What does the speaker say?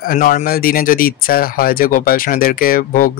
normal দিনে যদি ইচ্ছা হয় যে গোপাল সোনাদেরকে ভোগ